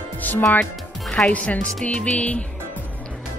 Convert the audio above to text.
Smart Hisense TV.